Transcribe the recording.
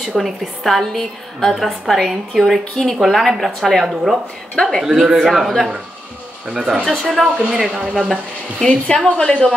Con i cristalli trasparenti, orecchini, collane e bracciale, adoro. Vabbè, iniziamo, dai. Per Natale. Se già ce l'ho, che mi regali, vabbè. Iniziamo con le domande.